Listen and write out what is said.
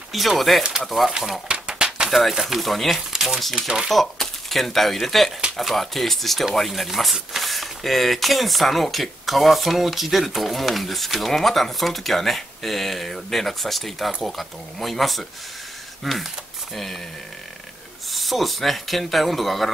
以上で、あとはこのいただいた封筒にね、問診票と検体を入れて、あとは提出して終わりになります。検査の結果はそのうち出ると思うんですけども、またその時はね、連絡させていただこうかと思います。そうですね、検体温度が上がら